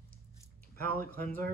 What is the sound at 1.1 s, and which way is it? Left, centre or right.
Speech, centre.